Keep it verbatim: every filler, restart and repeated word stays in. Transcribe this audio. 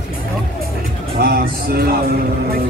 Pass.